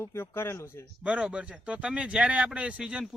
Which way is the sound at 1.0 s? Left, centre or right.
Centre.